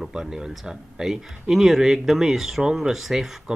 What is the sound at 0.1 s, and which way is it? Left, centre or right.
Speech, centre.